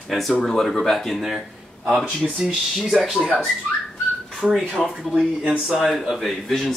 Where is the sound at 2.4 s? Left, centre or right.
Centre.